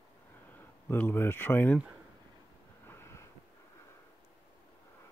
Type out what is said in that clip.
A little bit of training.